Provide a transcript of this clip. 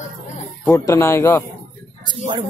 Put नाई गो।